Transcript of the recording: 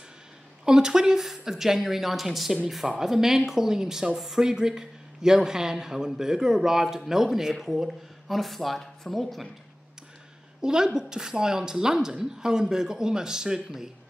On the 20th of January 1975, a man calling himself Friedrich Johann Hohenberger arrived at Melbourne Airport on a flight from Auckland. Although booked to fly on to London, Hohenberger almost certainly